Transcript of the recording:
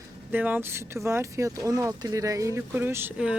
Devam sütü var. Fiyat 16 lira 50 kuruş.